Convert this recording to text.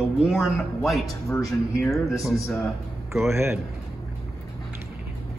The worn white version here. This is... Go ahead.